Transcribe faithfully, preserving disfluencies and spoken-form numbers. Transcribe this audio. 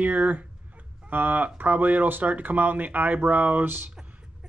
Here, uh, probably it'll start to come out in the eyebrows.